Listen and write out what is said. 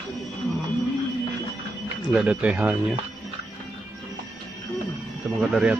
Nggak ada TH-nya. Kita bongkar dari atas.